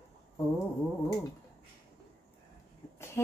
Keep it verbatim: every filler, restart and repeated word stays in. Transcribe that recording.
Oh, oh, oh. Okay.